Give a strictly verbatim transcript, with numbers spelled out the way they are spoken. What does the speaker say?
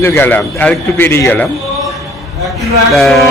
গেলাম, আর একটু পেরিয়ে গেলাম।